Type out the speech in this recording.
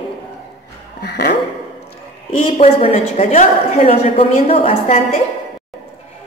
Ajá. Y pues bueno, chicas, yo se los recomiendo bastante.